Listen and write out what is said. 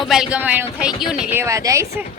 Mobile ગમાણું થઈ ગયું ને લેવા જાય છે.